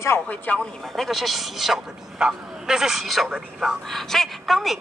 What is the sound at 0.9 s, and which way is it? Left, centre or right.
A man's voice, centre.